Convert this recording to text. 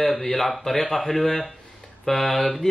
بيلعب بطريقة حلوة. فبدي.